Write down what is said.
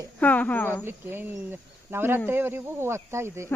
ಹಾ ಹಾ ಹೂವಾಗ್ಲಿಕ್ಕೆ ನವರಾತ್ರಿವರೆಗೂ ಹೂ ಆಗ್ತಾ ಇದೆ.